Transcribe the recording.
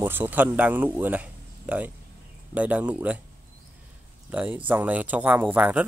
Một số thân đang nụ rồi này. Đấy, đây đang nụ đây. Đấy, dòng này cho hoa màu vàng rất.